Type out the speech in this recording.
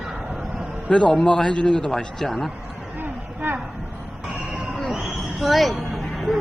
그래도 엄마가 해주는 게 더 맛있지 않아? 응. 응. 거의.